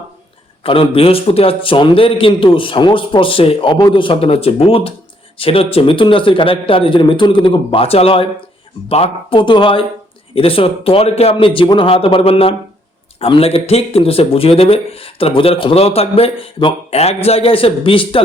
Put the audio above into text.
কারণ বৃহস্পতি আর চন্দ্রের কিন্তু সংস্পর্শে অবৈধ সন্তান হচ্ছে বুধ, সেটা হচ্ছে মিথুন রাশির ক্যারেক্টার। এই জন্য মিথুন কিন্তু খুব বাচাল হয়, বাকপটু হয়, এদের সঙ্গে তর্কে আপনি জীবনে হারাতে পারবেন না। আপনাকে ঠিক কিন্তু সে বুঝিয়ে দেবে, তার বোঝার ক্ষমতাও থাকবে এবং এক জায়গায় এসে 20টা।